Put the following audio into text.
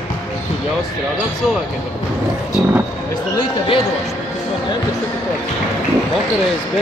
Tu ļaus strādāt cilvēkiem varbūt. Es tūlīt tev iedošu, bet es varu ņemt, es saku tāds vakarējais.